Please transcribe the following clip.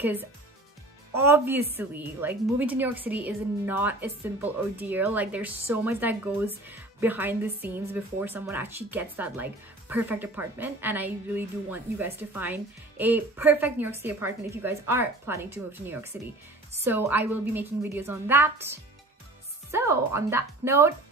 Because obviously, like, moving to New York City is not a simple ordeal. Like, there's so much that goes behind the scenes before someone actually gets that like perfect apartment. And I really do want you guys to find a perfect New York City apartment if you guys are planning to move to New York City. So I will be making videos on that. So on that note,